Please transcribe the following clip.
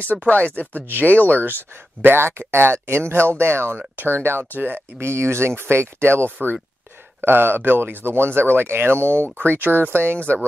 Surprised if the jailers back at Impel Down turned out to be using fake devil fruit abilities, the ones that were like animal creature things that were